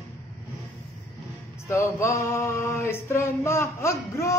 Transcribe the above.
Вставай, страна огромная!